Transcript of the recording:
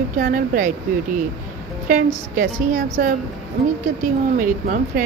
Channel bright beauty. Friends, कैसी हैं आप सब? उम्मीद करती हूँ मेरी तमाम फ्रेंड्स।